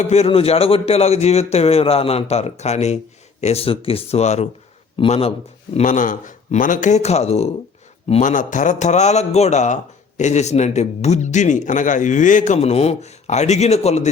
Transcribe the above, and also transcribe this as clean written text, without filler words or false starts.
పేరు నువ్వు జడగొట్టేలాగా జీవితం రా అని అంటారు. కానీ యేసుక్రీస్తు వారు మనకే కాదు, మన తరతరాలకు కూడా ఏం చేసిందంటే బుద్ధిని అనగా వివేకమును అడిగిన కొలది.